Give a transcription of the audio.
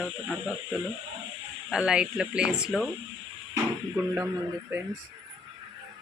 అవుతున్నారు భక్తులు. ఆ లైట్ల ప్లేస్లో గుండం ఉంది ఫ్రెండ్స్.